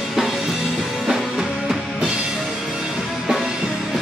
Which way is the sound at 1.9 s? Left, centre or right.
Right.